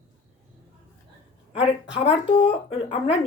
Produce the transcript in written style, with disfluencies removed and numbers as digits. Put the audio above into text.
আর খাবার তো আমরা।